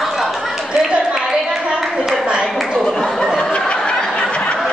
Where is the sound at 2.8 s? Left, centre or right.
Centre; by 4.5 s left.